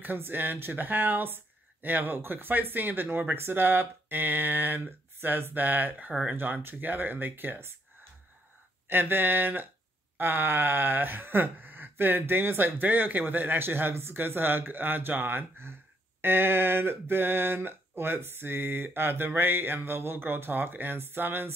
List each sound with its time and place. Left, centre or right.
0.0 s speech: right
8.8 s speech: right